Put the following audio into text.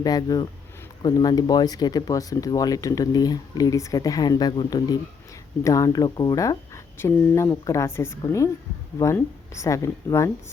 Bag, కొంతమంది బాయ్స్కి అయితే పర్స్ ఉంటుంది, వాలెట్ ఉంటుంది, లేడీస్కి అయితే హ్యాండ్ బ్యాగ్ ఉంటుంది. దాంట్లో కూడా చిన్న ముక్క రాసేసుకుని 171.